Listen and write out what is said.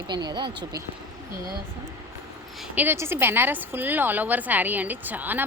అయిపోయింది కదా, అది చూపి. ఇది వచ్చేసి Banaras full all over sari అండి. చాలా.